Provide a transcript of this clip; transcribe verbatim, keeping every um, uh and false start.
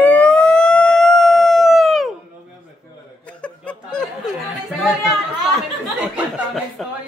No me han metido a la cárcel. Yo tampoco. Una historia.